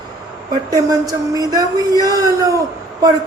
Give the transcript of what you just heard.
పట్టె మంచం మీద ఉయ్యాలో. పడుకు.